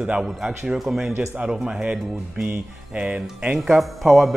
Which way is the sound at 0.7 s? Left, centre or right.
Centre.